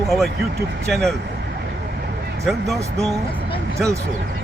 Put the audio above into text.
Our YouTube channel, જલદોસ્તનો Jalso.